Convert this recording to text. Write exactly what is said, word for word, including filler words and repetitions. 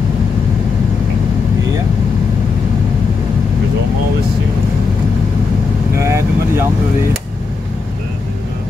Ja. Je zal allemaal eens zien. Nee, doe maar die andere weer.